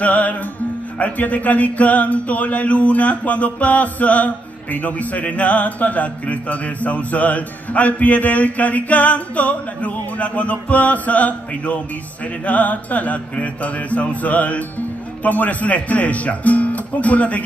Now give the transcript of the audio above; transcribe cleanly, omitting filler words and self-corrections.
Al pie de Calicanto la luna cuando pasa, peinó mi serenata la cresta del Sausal. Al pie del Calicanto la luna cuando pasa, peinó mi serenata la cresta del Sausal. Tu amor es una estrella con cola de